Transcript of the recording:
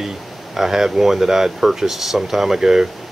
I had one that I had purchased some time ago.